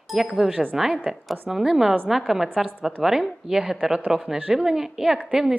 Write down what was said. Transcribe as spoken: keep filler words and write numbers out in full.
Як ви вже знаєте, основними ознаками царства тварин є гетеротрофне живлення і активний.